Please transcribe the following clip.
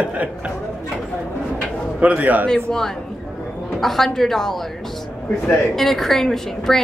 What are the odds? They won $100. Who's they? In a crane machine.